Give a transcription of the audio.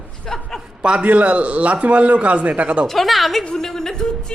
পা দিয়ে লাথি মারলেও কাজ নেই, টাকা দাও। শোনা, আমি গুনে গুনে তুলছি।